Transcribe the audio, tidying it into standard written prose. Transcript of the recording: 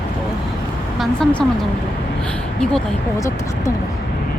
13,000원 정도. 이거다, 이거 어저께 봤던 거.